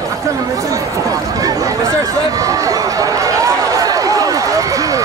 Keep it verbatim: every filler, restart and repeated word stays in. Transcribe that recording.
Yes, sir, seven.